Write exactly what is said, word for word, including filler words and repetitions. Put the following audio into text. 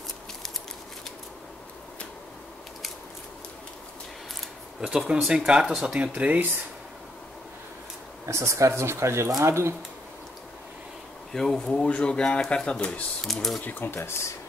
Eu estou ficando sem cartas, só tenho três. Essas cartas vão ficar de lado. Eu vou jogar a carta dois. Vamos ver o que acontece.